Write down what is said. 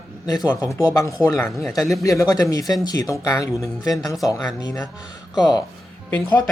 ในส่วนของตัวบังโคลนหลังเนี่ยจะเรียบๆแล้วก็จะมีเส้นขีดตรงกลางอยู่หนึ่งเส้นทั้ง 2 อันนี้นะ ก็เป็นข้อแต